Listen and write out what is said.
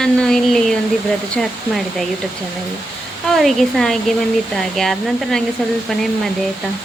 ನಾನು ಇಲ್ಲಿ ಒಂದಿಬ್ಬರದ್ದು ಚೆಕ್ ಮಾಡಿದೆ ಯೂಟ್ಯೂಬ್ ಚಾನಲ್, ಅವರಿಗೆ ಸಹ ಹಾಗೆ ಬಂದಿತ್ತು. ಹಾಗೆ ಆದ ನಂತರ ನನಗೆ ಸ್ವಲ್ಪ ನೆಮ್ಮದಿ ಆಯಿತಾ.